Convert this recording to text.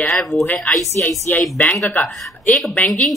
है वो है ICICI bank का। एक बैंकिंग।